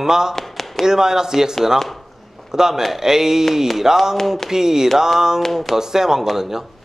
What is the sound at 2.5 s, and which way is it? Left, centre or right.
A man's voice, centre.